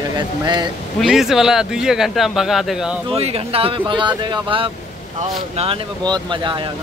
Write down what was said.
मैं पुलिस वाला 2 घंटा में भगा देगा। 2 ही घंटा में भगा देगा भाई। और नहाने में बहुत मजा आया।